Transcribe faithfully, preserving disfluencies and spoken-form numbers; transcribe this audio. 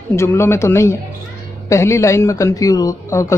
जुमलों में तो नहीं है, पहली लाइन में कंफ्यूज।